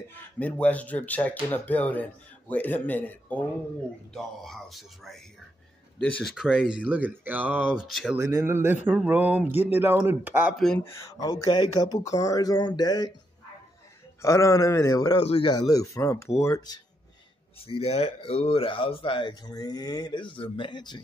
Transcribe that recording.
Midwest drip check in the building. Wait a minute. Oh, dollhouse is right here. This is crazy. Look at y'all chilling in the living room, getting it on and popping. Okay, couple cars on deck. Hold on a minute. What else we got? Look, front porch. See that? Oh, the outside clean. This is a mansion.